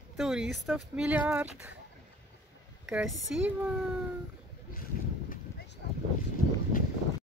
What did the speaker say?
Туристов миллиард. Красиво.